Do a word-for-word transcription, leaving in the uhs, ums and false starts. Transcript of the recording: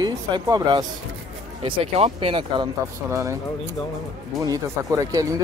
E sai pro abraço. Esse aqui é uma pena, cara, não tá funcionando, hein? É lindão, né, mano? Bonita, essa cor aqui é linda.